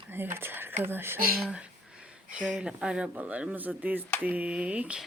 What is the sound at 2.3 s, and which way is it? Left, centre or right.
Speech, centre.